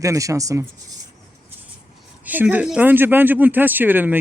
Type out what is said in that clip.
Dene şansını. Şimdi önce bence bunu ters çevirelim.